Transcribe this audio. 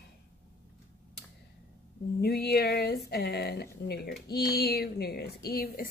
New Year's and New Year's Eve. New Year's Eve is